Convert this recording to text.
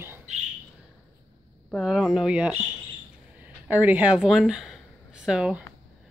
But I don't know yet. I already have one, so.